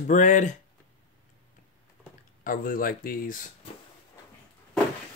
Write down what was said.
Bread. I really like these.